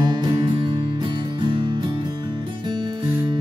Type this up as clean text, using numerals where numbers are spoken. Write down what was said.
(no speech)